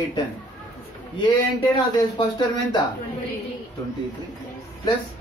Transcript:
10. ఏ అంటే నాకు తెలుసు, ఫస్ట్ టర్మ్ ఎంత? 23 ప్లస్.